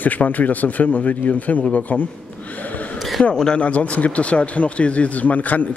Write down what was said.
Gespannt, wie das im Film, wie die im Film rüberkommen. Ja, und dann ansonsten gibt es halt noch dieses, man kann